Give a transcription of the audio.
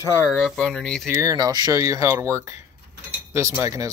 Tire up underneath here, and I'll show you how to work this mechanism.